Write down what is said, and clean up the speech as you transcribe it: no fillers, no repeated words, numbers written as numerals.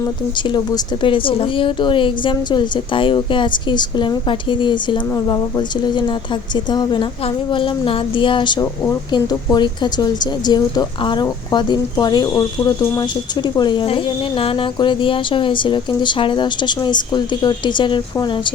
মতন ছিল, বুঝতে পেরেছিলাম। যেহেতু ওর এক্সাম চলছে তাই ওকে আজকে স্কুলে আমি পাঠিয়ে দিয়েছিলাম। ওর বাবা বলছিল যে না থাক, যেতে হবে না। আমি বললাম না, দিয়ে আসো, ওর কিন্তু পরীক্ষা চলছে, যেহেতু আরও কদিন পরে ওর পুরো 2 মাসের ছুটি পড়ে যাবে, তাই জন্য না না করে দিয়ে আসা হয়েছিল। কিন্তু 10:30টার সময় স্কুল থেকে ওর টিচারের ফোন আসে।